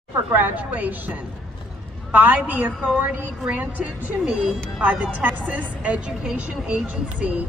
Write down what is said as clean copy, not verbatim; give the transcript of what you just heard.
For graduation. By the authority granted to me by the Texas Education Agency.